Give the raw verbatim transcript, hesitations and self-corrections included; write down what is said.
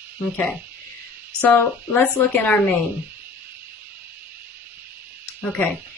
Okay, so let's look at our main. Okay.